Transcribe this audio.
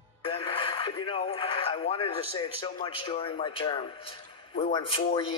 Them. But I wanted to say it so much during my term. We went 4 years.